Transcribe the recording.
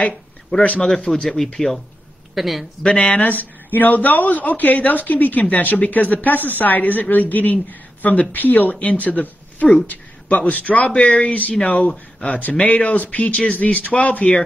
What are some other foods that we peel? Bananas. Bananas. You know, those, okay, those can be conventional because the pesticide isn't really getting from the peel into the fruit. But with strawberries, you know, tomatoes, peaches, these 12 here,